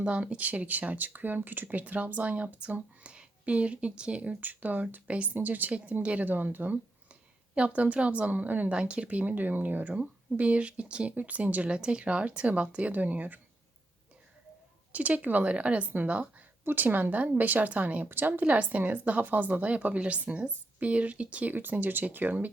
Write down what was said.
İkişer ikişer çıkıyorum. Küçük bir trabzan yaptım. 1, 2, 3, 4, 5 zincir çektim. Geri döndüm. Yaptığım trabzanımın önünden kirpiğimi düğümlüyorum. 1, 2, 3 zincirle tekrar tığ battıya dönüyorum. Çiçek yuvaları arasında bu çimenden 5'er tane yapacağım. Dilerseniz daha fazla da yapabilirsiniz. 1, 2, 3 zincir çekiyorum. Bir